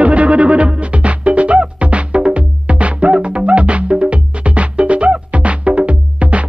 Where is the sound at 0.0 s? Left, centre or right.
Right.